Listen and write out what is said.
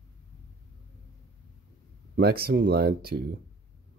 Maximum line 2.